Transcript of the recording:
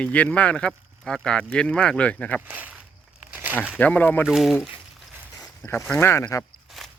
เย็นมากนะครับ อากาศเย็นมากเลยนะครับ อ่ะเดี๋ยวมาลองมาดู นะครับข้างหน้านะครับ